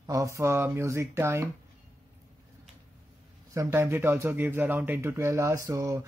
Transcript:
of music time. Sometimes it also gives around 10 to 12 hours. So